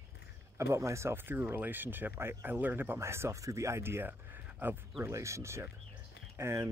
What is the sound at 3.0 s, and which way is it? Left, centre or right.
Speech, right.